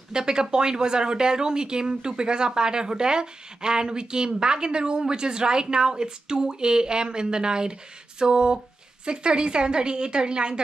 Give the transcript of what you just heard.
The pickup point was our hotel room. He came to pick us up at our hotel and we came back in the room, which is right now it's 2 a.m. in the night. So 6:30, 7:30, 8:30, 9:30.